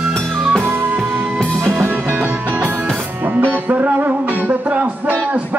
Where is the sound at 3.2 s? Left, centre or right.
Right.